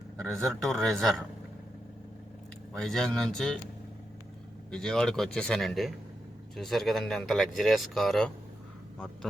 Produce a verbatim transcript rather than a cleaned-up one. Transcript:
Reserve to reserve Vizag నుంచి విజయవాడకి వచ్చేసానండి. చూసారు కదండి, ఎంత లగ్జరియస్ కారు మొత్తం.